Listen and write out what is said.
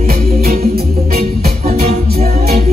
A long journey.